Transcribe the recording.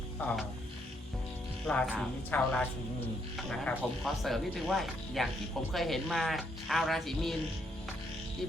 ราศีชาวราศีมีนนะครับ ผมขอเสริมนิดนึงว่าอย่างที่ผมเคยเห็นมาชาวราศีมีน ที่